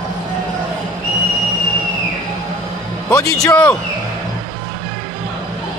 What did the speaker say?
Pojď, Ičo!